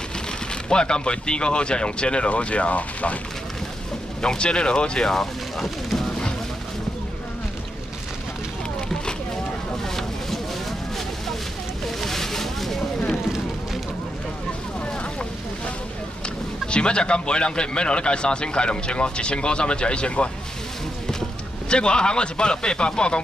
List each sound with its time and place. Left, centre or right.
0.7 s speech: left
2.2 s speech: left
4.2 s speech: left
5.1 s speech: centre
12.0 s a sound: centre
16.7 s speech: left
21.6 s speech: left